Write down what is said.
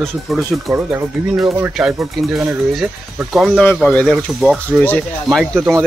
Photoshoot করো। দেখো বিভিন্ন রকমের ট্রাইপড কিন্তু এখানে রয়েছে, বাট কম দামে পাবে। দেখো বক্স রয়েছে, মাইক তো তোমাদের।